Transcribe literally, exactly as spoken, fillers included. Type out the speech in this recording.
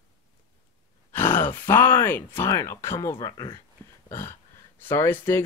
Uh, fine, fine, I'll come over. Uh, sorry, Stig.